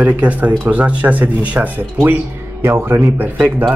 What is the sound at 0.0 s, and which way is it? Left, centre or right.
Speech, right.